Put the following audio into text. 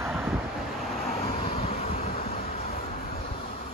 (no speech)